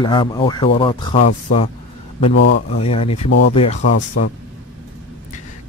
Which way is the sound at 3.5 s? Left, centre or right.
Centre.